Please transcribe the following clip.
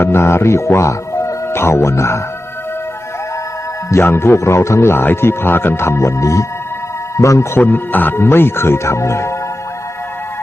นาเรียกว่า ภาวนา อย่างพวกเราทั้งหลายที่พากันทำวันนี้ บางคนอาจไม่เคยทำเลย